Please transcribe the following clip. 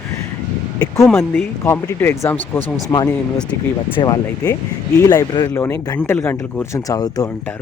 ఎక్కువ మంది competitive exams కోసం ఉస్మానియా యూనివర్సిటీకి వచ్చే వాళ్ళైతే ఈ లైబ్రరీలోనే గంటలు గంటలు కూర్చొని చదువుతూ ఉంటారు.